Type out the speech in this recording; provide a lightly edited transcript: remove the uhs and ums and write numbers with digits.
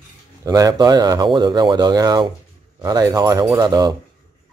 Từ nay sắp tới là không có được ra ngoài đường nghe không? Ở đây thôi, không có ra đường.